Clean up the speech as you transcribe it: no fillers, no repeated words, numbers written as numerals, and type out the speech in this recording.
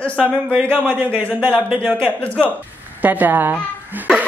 സമയം വൈകാൻ മതിയോ ഗൈസ്. എന്തായാലും update. Okay, let's go. Tata.